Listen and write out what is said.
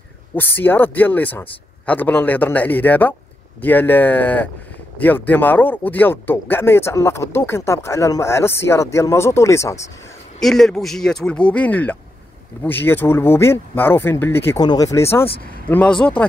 والسيارات ديال l'essence. هذا ال plan اللي هضرنا عليه دابا ديال ال démarreur وديال الضو، كاع ما يتعلق بالضو كينطبق على السيارات ديال المازوت و l'essence، الا البوجيات والبوبين لا. البوجيات والبوبين معروفين باللي كيكونوا غير في l'essence، المازوت راه.